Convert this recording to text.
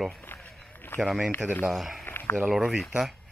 Chiaramente della loro vita.